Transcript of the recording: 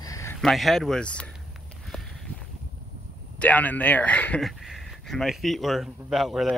My head was down in there. And my feet were about where they